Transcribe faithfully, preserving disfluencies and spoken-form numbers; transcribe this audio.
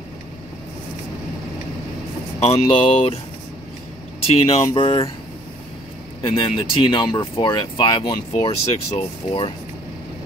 Unload, T number, and then the T number for it, five one four six oh four.